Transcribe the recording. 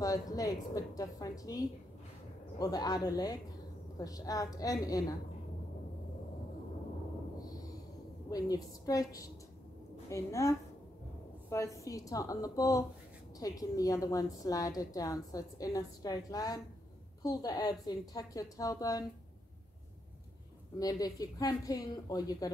Both legs, but differently, or the outer leg, push out and inner. When you've stretched enough, both feet are on the ball, taking the other one, slide it down. So it's in a straight line. Pull the abs in, tuck your tailbone. Remember, if you're cramping or you've got